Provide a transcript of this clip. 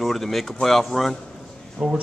In order to make a playoff run? Well, we're